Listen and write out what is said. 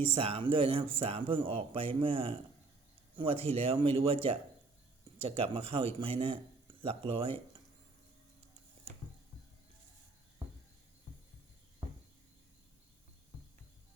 3ด้วยนะครับ3เพิ่งออกไปเมื่อ งวดที่แล้วไม่รู้ว่าจะกลับมาเข้าอีกไหมนะหลักร้อย